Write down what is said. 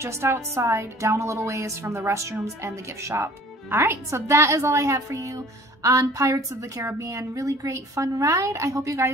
Just outside, down a little ways from the restrooms and the gift shop. All right, so that is all I have for you on Pirates of the Caribbean. Really great fun ride. I hope you guys